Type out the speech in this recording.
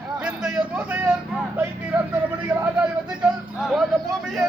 விந்தையர் பூதையர் தைத்தீர் அந்தரமணிகள் ஆகாய வசுக்கள் பூமியர்.